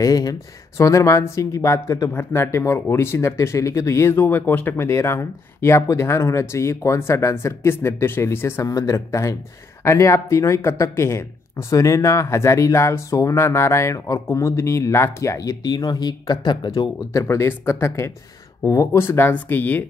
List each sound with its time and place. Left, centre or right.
0.0 s speech: left
2.0 s speech: left
8.6 s speech: left
17.0 s speech: left
18.6 s speech: left
18.9 s speech: left